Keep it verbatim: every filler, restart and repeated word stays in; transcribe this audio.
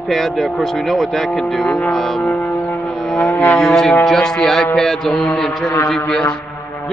iPad, of course, we know what that can do. Um, uh, you're using just the iPad's own internal G P S?